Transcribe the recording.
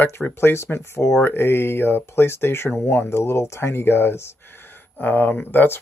Replacement for a PlayStation 1, the little tiny guys. That's